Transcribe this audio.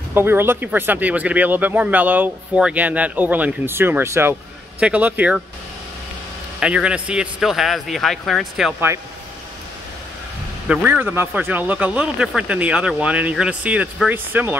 But we were looking for something that was going to be a little bit more mellow for, again, that overland consumer. So take a look here, and you're going to see it still has the high clearance tailpipe. The rear of the muffler is going to look a little different than the other one, and you're going to see that it's very similar.